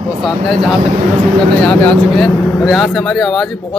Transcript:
तो सामने जहाँ से वीडियो शूट करने यहाँ पे आ चुके हैं और यहाँ से हमारी आवाज़ भी बहुत।